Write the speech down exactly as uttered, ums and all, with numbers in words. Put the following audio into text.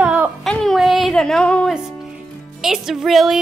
So anyways, I know it's, it's really